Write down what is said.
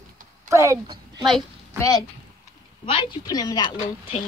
Friend, my friend. Why did you put him in that little thing?